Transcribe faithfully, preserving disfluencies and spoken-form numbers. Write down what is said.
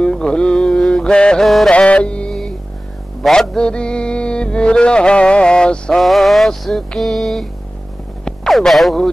घुल गहराई, बदरी विरहा सांस की। बहु।